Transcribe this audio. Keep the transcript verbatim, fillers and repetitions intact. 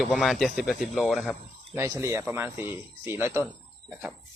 อยู่ประมาณ เจ็ดสิบถึงแปดสิบ โลนะครับ ในเฉลี่ยประมาณ สี่ สี่ร้อย ต้นนะครับ